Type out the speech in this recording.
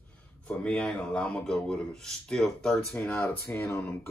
For me, I ain't gonna lie, I'm gonna go with a still 13 out of 10 on them.